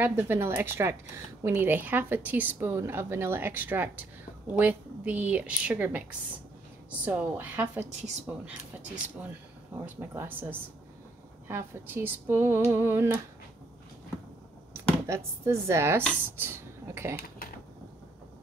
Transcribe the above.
Grab the vanilla extract. We need a half a teaspoon of vanilla extract with the sugar mix. So half a teaspoon, half a teaspoon. Where's my glasses? Half a teaspoon. Oh, that's the zest. Okay.